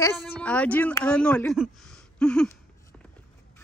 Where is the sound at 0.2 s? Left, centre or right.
Centre.